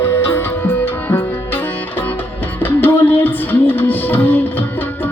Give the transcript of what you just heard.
বলেছেন সাই।